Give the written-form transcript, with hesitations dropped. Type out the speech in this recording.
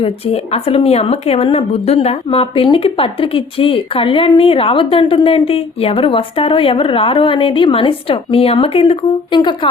వచ్చి అసలు మీ అమ్మకి ఏమన్నా బుద్ధుందా? మా పిన్నికి పత్రిక ఇచ్చి కళ్యాణ్ని రావద్దంటుందేంటి? ఎవరు వస్తారో ఎవరు రారో అనేది మన ఇష్టం, మీ అమ్మకెందుకు? ఇంకా.